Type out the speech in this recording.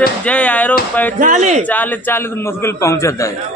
जय आयरो पैठ चाले चाले तो मुश्किल पहुंचत है।